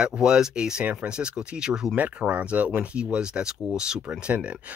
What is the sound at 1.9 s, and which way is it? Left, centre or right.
Speech, right.